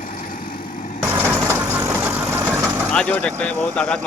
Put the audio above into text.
આ જો ટ્રેક્ટર બહુ તાકાત.